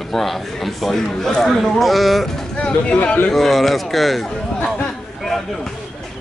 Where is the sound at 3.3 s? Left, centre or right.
Centre.